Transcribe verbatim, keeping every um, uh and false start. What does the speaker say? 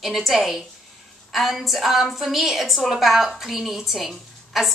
in a day. And um, for me, it's all about clean eating. As